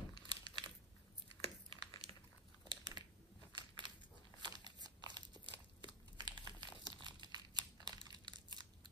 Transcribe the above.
(no speech)